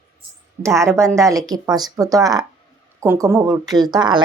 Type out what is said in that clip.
దారబంధాలకి పసుపుతో కుంకుమ బొట్లతో.